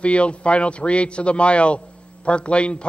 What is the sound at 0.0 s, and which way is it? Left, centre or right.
A man's voice, left.